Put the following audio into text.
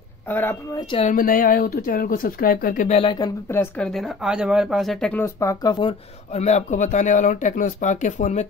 अगर आप हमारे चैनल में नए आए हो तो चैनल को सब्सक्राइब करके बेल आइकन पर प्रेस कर देना। आज हमारे पास है टेक्नो स्पार्क का फ़ोन और मैं आपको बताने वाला हूँ टेक्नो स्पार्क के फ़ोन में।